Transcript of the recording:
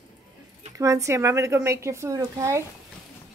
Come on, Sam. I'm going to go make your food, okay?